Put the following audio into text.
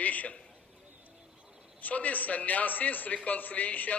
So the sannyasi's reconciliation.